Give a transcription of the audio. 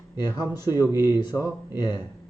예, 함수 여기서 예.